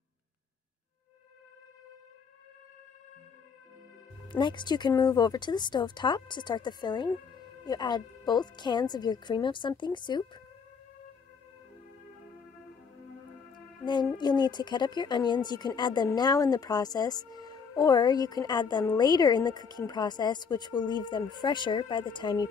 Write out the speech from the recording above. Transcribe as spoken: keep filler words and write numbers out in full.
Next, you can move over to the stovetop to start the filling. You add both cans of your cream of something soup. Then you'll need to cut up your onions. You can add them now in the process, or you can add them later in the cooking process, which will leave them fresher by the time you